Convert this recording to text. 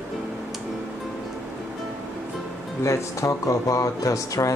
Let's talk about the strength.